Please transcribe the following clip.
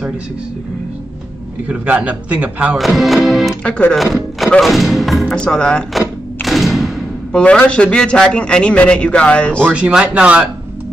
36 degrees. You could have gotten a thing of power. I could have. Uh oh. I saw that. Ballora should be attacking any minute, you guys. Or she might not.